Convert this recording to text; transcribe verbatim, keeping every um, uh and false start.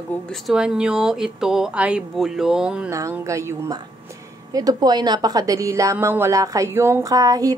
Magugustuhan nyo, ito ay bulong ng gayuma. Ito po ay napakadali lamang, wala kayong kahit